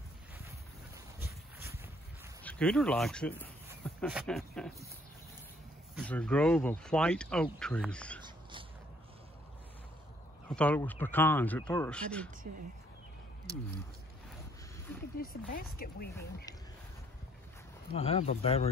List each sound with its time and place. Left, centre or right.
1.2 s a sound: centre
2.4 s speech: centre
5.9 s speech: centre
10.5 s speech: centre
15.8 s speech: left
17.9 s speech: centre